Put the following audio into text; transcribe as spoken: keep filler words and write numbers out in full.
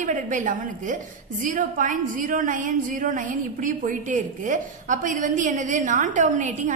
Divided by லெவனுக்கு zero point zero nine zero nine இப்படி போயிட்டே இருக்கு. அப்ப இது வந்து என்னது? நான் டெர்மினேட்டிங்.